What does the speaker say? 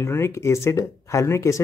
Hyaluronic acid.